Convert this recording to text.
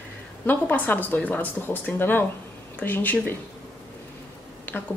Não vou passar dos dois lados do rosto ainda não, pra gente ver a